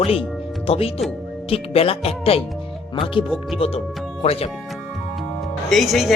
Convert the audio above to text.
হলেই তবেই তো ঠিক বেলা 1টায় মাকে ভোগ নিবেদন করা যাবে। এই সেই।